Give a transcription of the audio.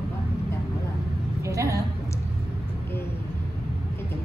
Quá cầm mở lên. Vậy đó hả? Cái chữ.